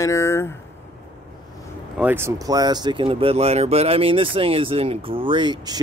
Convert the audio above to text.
I like some plastic in the bedliner, but I mean, this thing is in great shape.